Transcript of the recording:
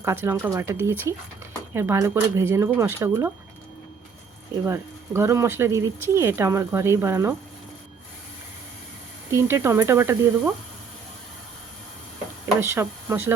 কাঁচা লঙ্কা বাটা দিয়েছি। এবার ভালো করে ভেজে নেবো মশলাগুলো। এবার গরম মশলা দিয়ে দিচ্ছি, এটা আমার ঘরেই বানানো। 3টে টমেটো বাটা দিয়ে দেবো। এবার সব মশলা।